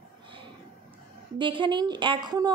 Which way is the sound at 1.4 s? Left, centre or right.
Centre.